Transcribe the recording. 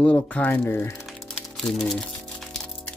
A little kinder to me.